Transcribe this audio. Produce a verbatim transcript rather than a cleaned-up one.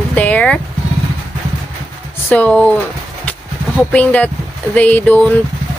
There. So hoping that they don't.